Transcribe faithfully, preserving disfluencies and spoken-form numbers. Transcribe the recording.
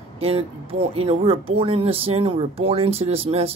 And, you know, we were born into sin, and we were born into this mess.